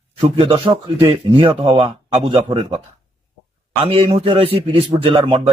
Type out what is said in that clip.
সুপ্রিয় দর্শক, নিহত হওয়া আবু জাফরের কথা। আমি এই মুহূর্তে রয়েছি পিরোজপুর জেলার মঠবাড়িয়া।